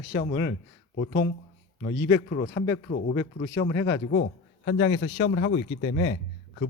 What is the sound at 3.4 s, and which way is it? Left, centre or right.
Speech, left.